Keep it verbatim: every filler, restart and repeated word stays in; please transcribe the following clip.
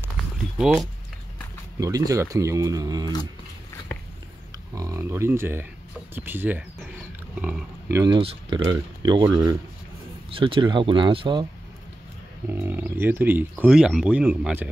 그리고 노린재 같은 경우는 어, 노린재, 기피제, 어, 요 녀석들을 요거를 설치를 하고 나서 어, 얘들이 거의 안 보이는 거 맞아요.